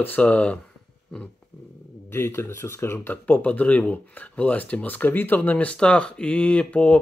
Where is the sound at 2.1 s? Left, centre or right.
Left.